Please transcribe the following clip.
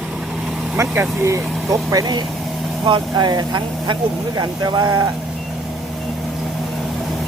มันก็สิตกไปใน ท่อ ถังอุ้มคือกัน แต่ว่า